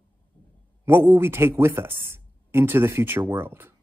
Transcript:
What will we take with us into the future world?